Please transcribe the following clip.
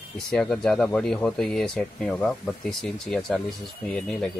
इससे अगर ज़्यादा बड़ी हो तो ये सेट नहीं होगा, 32 इंच या 40 इंच में ये नहीं लगेगा।